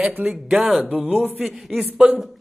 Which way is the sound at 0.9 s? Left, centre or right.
Right.